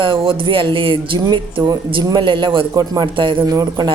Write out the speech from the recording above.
ಹೋದ್ವಿ, ಅಲ್ಲಿ ಜಿಮ್ ಇತ್ತು. ಜಿಮ್ಮಲ್ಲೆಲ್ಲ ವರ್ಕೌಟ್ ಮಾಡ್ತಾಯಿದ್ರು ನೋಡ್ಕೊಂಡು.